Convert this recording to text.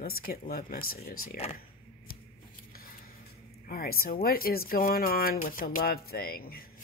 Let's get love messages here. All right, so what is going on with the love thing?